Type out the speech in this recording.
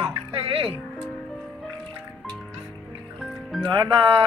哎，女儿呢？